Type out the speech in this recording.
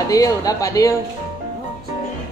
Fadil, udah Fadil.